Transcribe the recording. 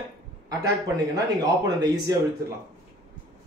Attack பண்ணீங்கன்னா நீங்கள் ஆப்போனண்ட்டை ஈஸியாக இழுத்துடலாம்.